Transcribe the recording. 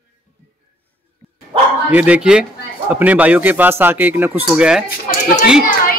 ये देखिए अपने भाइयों के पास आके एक न खुश हो गया है। लकी।